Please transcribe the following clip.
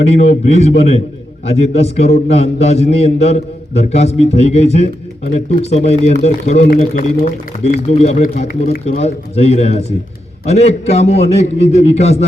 કડીનો bridge બને. આજે 10 કરોડના અંદાજની અંદર દરખાસ્ત બી થઈ ગઈ છે અને ટૂંક સમયની અંદર કડોલ અને કડીનો બ્રિજનું બી આપણે ખાતમુહૂર્ત કરવા જઈ રહ્યા છીએ. અનેક કામો, અનેક વિકાસના.